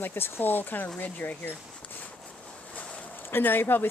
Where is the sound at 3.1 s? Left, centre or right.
Left.